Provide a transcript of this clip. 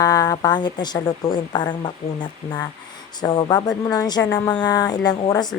Pangit na siya lutuin, parang makunat na. So, babad mo lang siya ng mga ilang oras.